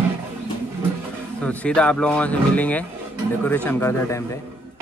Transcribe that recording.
तो सीधा आप लोगों से मिलेंगे डेकोरेशन करते टाइम पे।